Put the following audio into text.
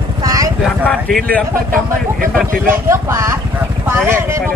ซ้าย หลังบ้านสีเหลืองก็จำไม่เห็นบ้านสีเหลือง เลี้ยวขวา ขวาแรกเลย